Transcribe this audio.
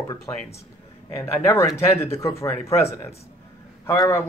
Corporate planes. And I never intended to cook for any presidents. However,